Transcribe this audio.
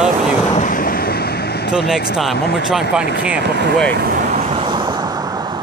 Love you. Till next time, I'm going to try and find a camp up the way.